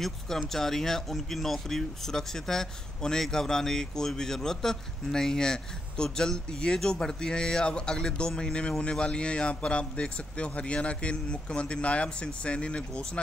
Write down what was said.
नियुक्त कर्मचारी हैं उनकी नौकरी सुरक्षित है, उन्हें घबराने की कोई भी ज़रूरत नहीं है। तो जल्द ये जो भर्ती है ये अब अगले 2 महीने में होने वाली है। यहाँ पर आप देख सकते हो हरियाणा के मुख्यमंत्री नायब सिंह सैनी ने घोषणा।